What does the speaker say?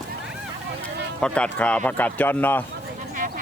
ผักกาดขาว ผักกาดจ้อนเนาะ